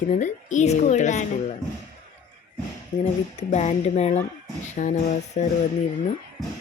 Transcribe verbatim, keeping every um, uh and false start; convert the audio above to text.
ഈ സ്കൂളിലാണ്. സ്കൂളിലാണ്. ഇങ്ങനെ വിത്ത് ബാൻഡ് മേളം ഷാനവാസ് സാർ വന്നിരുന്നു.